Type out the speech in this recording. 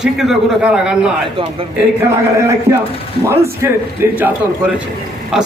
স্বীকৃত কোনো কারাগার নাই। এই কারাগারে রাখিয়া মানুষকে নির্যাতন করেছে।